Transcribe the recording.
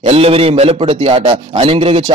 എല്ലാവരെയും ബലപ്പെടുത്തിയാട്ട്, അനുഗ്രഹിച്ച.